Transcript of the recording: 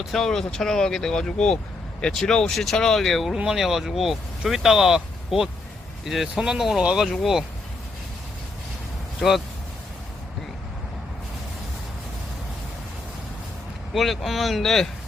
트라블에서 촬영하게 돼가지고, 예, 지력 없이 촬영하게 오랜만이어가지고 좀 이따가 곧 이제 선단동으로 가가지고 제가 원래 감았는데.